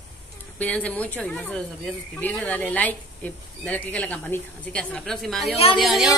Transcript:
Cuídense mucho y no se les olvide suscribirse, darle like y darle click a la campanita. Así que hasta la próxima. Adiós, adiós, adiós.